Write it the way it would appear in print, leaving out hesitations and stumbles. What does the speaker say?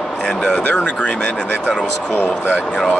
And they're in agreement, and they thought it was cool that, you know,